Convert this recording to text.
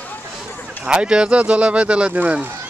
Height हेर्छ, जसलाई पायो त्यसलाई दिँदैन।